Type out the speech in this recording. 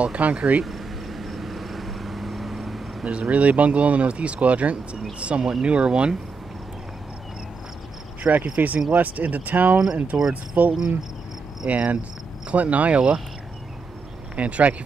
All concrete. There's a relay bungalow in the northeast quadrant. It's a somewhat newer one. Tracking facing west into town and towards Fulton and Clinton, Iowa. And tracking